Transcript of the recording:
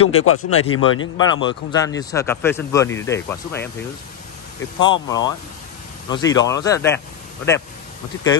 Chung cái quả súp này thì mời những bác nào mời không gian như cà phê sân vườn thì để quả súp này em thấy cái form của nó gì đó nó rất là đẹp, nó đẹp, nó thiết kế.